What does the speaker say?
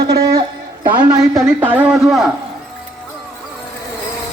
टाळ नाही त्यांनी टाळ्या वाजवा.